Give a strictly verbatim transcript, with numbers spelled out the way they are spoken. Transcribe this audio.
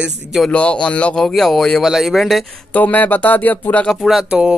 जो lock unlock हो गया वो ये वाला इवेंट है। तो मैं बता दिया पूरा का पूरा। तो।